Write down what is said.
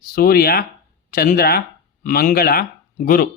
ಸೂರ್ಯ, ಚಂದ್ರ, ಮಂಗಳ, ಗುರು.